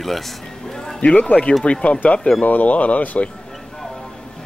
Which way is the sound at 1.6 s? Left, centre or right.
Left.